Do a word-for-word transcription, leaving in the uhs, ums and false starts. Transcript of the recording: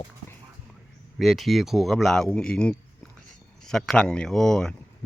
เวทีคู่กับหลาอุ๋งอิ๋ง สักครั้งนี่โอ้